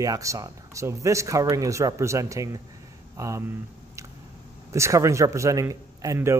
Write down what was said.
Axon. So this covering is representing, endo.